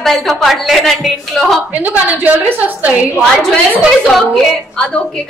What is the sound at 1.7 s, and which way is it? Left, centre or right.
A woman's voice, right.